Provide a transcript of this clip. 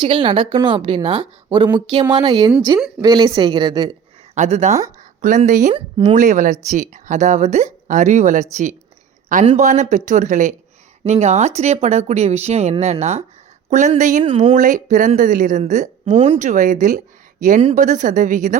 நடக்கணும் அப்படின்னா ஒரு முக்கியமான என்ஜின் வேலை செய்கிறது. அதுதான் குழந்தையின் மூளை வளர்ச்சி, அதாவது அறிவு வளர்ச்சி. அன்பான பெற்றோர்களே, நீங்கள் ஆச்சரியப்படக்கூடிய விஷயம் என்னன்னா, குழந்தையின் மூளை பிறந்ததிலிருந்து 3 வயதில் 80%